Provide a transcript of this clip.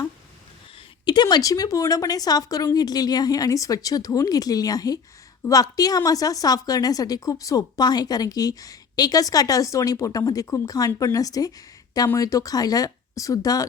इथे मच्छी मी पूर्णपणे साफ करून घेतलेली आहे आणि स्वच्छ धुवून घेतलेली आहे. वाकटी हा मासा साफ करण्यासाठी खूप सोपा आहे, कारण की एकच काटा असतो आणि पोटामध्ये खूप घाण पण नसते, त्यामुळे तो खायला सुद्धा.